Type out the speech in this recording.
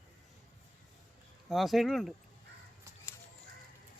ആ സൈഡിലുണ്ട്.